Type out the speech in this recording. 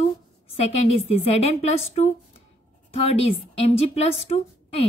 Second is the Zn plus 2, third is Mg plus 2. And